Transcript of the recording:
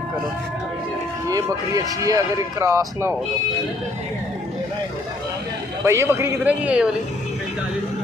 करो, ये बकरी अच्छी है अगर ये क्रॉस ना हो तो। भाई ये बकरी कितने की है ये वाली?